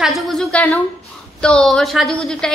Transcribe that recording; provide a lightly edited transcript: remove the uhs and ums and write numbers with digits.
সাজুগুজু কেন? তো সাজুগুজুটা।